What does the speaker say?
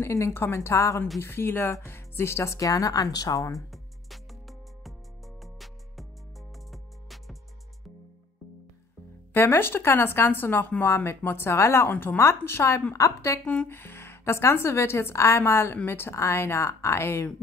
In den Kommentaren, wie viele sich das gerne anschauen. Wer möchte, kann das Ganze nochmal mit Mozzarella und Tomatenscheiben abdecken. Das Ganze wird jetzt einmal mit einer